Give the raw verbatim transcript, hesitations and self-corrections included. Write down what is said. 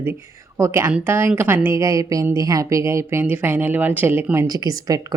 Okay, అంతా ఇంకా ఫన్నీగా అయిపోయింది, హ్యాపీగా అయిపోయింది. ఫైనల్లీ వాళ్ళ చెల్లికి మంచి కిస్ పెట్టుకున్నారు.